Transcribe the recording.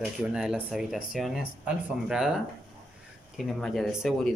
Aquí una de las habitaciones alfombrada, tiene malla de seguridad.